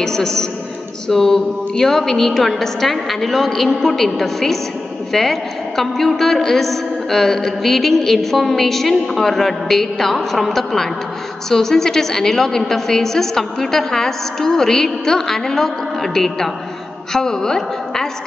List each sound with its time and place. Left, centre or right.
0.0 s a woman's voice: centre